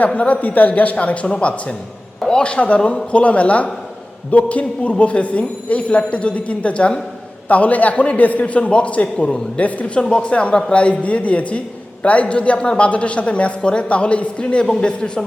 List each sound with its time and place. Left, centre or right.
0.0 s a man's voice: left
9.1 s a man's voice: centre
9.6 s a man's voice: left
10.0 s a man's voice: centre